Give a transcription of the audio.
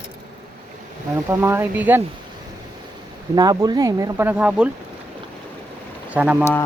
Mayroon pa mga kaibigan. Hinahabol niya eh. Mayroon pa naghabol. Sana.